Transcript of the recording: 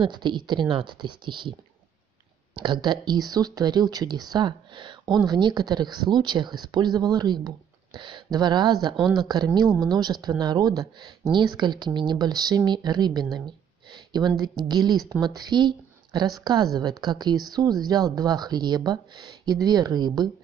И 13 стихи. Когда Иисус творил чудеса, Он в некоторых случаях использовал рыбу. Два раза Он накормил множество народа несколькими небольшими рыбинами. Евангелист Матфей рассказывает, как Иисус взял два хлеба и две рыбы.